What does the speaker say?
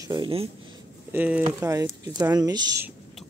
Şöyle gayet güzelmiş.